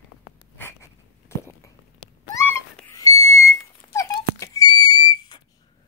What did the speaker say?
Get it.